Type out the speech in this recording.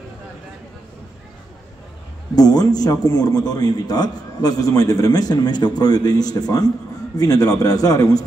Bun, și acum următorul invitat, l-ați văzut mai devreme, se numește Oproiu Denis Ștefan, vine de la Breaza, are 11.